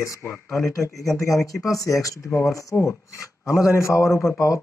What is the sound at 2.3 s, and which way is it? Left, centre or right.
Speech, left.